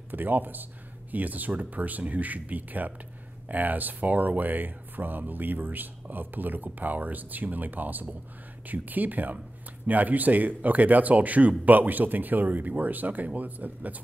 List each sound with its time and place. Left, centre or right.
0.1 s speech: right